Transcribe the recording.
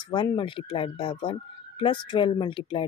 1 multiplied by 1 plus 12 multiplied.